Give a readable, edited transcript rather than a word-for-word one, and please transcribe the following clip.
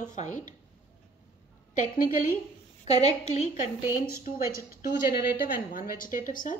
Technically, correctly contains two generative and one vegetative cell.